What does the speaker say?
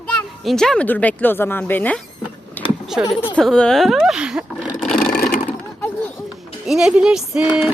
İnecek mi? Dur bekle o zaman beni. Şöyle tutalım. İnebilirsin.